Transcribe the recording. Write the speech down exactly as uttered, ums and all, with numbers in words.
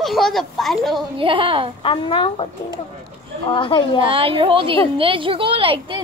Hold the palo. Yeah. I'm not holding the. Oh, yeah. Nah, you're holding this. You're going like this.